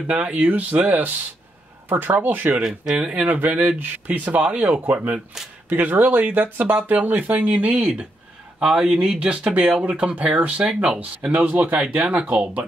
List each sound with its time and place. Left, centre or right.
0.0 s speech: right
2.6 s speech: centre
3.1 s speech: right
8.5 s speech: centre; by 12.2 s right
12.2 s speech: centre